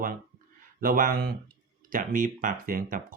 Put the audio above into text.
ระวังจะมีปากเสียงกับ